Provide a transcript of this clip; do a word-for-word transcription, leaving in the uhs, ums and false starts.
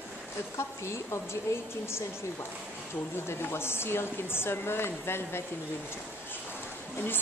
A copy of the eighteenth century one. I told you that it was silk in summer and velvet in winter. And you